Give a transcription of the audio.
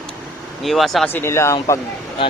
Iniiwasan kasi nila ang pag